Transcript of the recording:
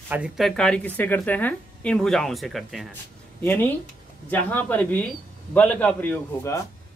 अधिकतर कार्य किससे करते हैं? इन भुजाओं से करते हैं। यानी जहां पर भी बल का प्रयोग होगा।